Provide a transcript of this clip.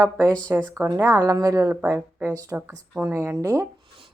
Paste చేసుకోండి. అల్లం వెల్లుల్లిపాయ పేస్ట్ ఒక స్పూన్ వేయండి.